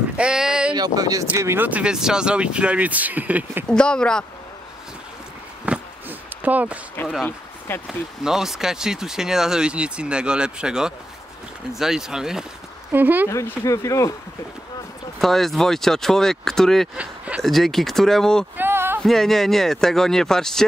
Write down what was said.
Miał pewnie z 2 minuty, więc trzeba zrobić przynajmniej 3. Dobra. Koks. Dobra. No sketchy, tu się nie da zrobić nic innego lepszego. Więc zaliczamy. Dzisiejszego filmu. To jest Wojcio, człowiek, który dzięki któremu... Nie, nie, nie, tego nie patrzcie.